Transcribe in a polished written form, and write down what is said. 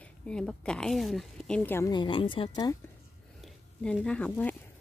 Đây là bắp cải rồi nè, em trồng này là ăn sau Tết nên nó không có.